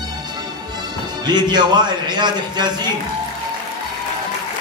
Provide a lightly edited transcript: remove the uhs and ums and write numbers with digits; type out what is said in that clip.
ليديا وائل عياد حجازين.